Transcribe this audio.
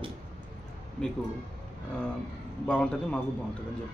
మీకు బాగుంటుంది, మాకు బాగుంటుంది అని చెప్పి.